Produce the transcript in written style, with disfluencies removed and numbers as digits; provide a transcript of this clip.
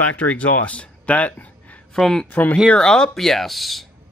Factory exhaust. That from here up, yes.